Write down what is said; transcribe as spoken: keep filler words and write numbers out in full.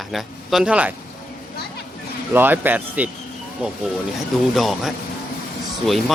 นะต้นเท่าไหร่ ร้อยแปดสิบโอ้โหนี่ให้ดูดอกฮะ สวย